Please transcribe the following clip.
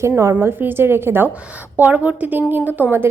Normal ফ্রিজে রেখে দাও, পরবর্তী দিন কিন্তু তোমাদের।